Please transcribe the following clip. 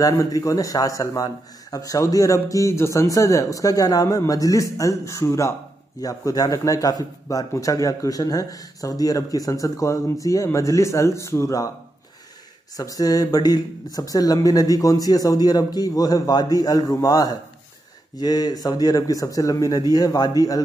प्रधानमंत्री कौन है? शाह सलमान। अब सऊदी अरब की जो संसद है उसका क्या नाम है? मजलिस अल शूरा। ये आपको ध्यान रखना है, काफी बार पूछा गया क्वेश्चन है। सऊदी अरब की संसद कौन सी है? मजलिस अल शूरा। सबसे लंबी नदी कौन सी है सऊदी अरब की? वो है वादी अल रुमाह है। ये सऊदी अरब की सबसे लंबी नदी है, वादी अल।